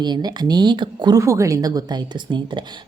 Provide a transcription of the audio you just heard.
ಅಂದರೆ ಅನೇಕ ಕುರುಹುಗಳಿಂದ ಗೊತ್ತಾಯಿತು ಸ್ನೇಹಿತರೆ.